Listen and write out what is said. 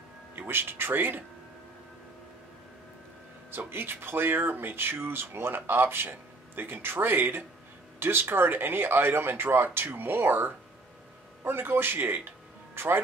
You wish to trade? So each player may choose one option. They can trade, discard any item and draw two more, or negotiate. Try